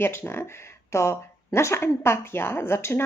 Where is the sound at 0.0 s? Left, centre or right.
Left.